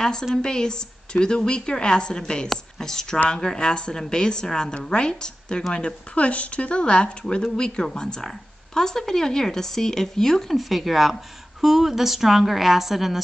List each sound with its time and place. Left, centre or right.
0.4 s a woman's voice: centre